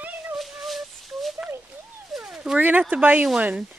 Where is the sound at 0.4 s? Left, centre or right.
Centre.